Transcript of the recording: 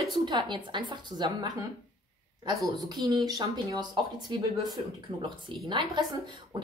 Die Zutaten jetzt einfach zusammen machen. Also Zucchini, Champignons, auch die Zwiebelwürfel und die Knoblauchzehe hineinpressen und